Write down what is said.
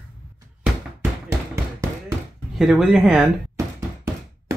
You can either hit it with your hand.